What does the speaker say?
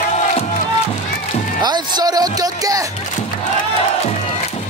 ナイス勝利、オッケーオッケー。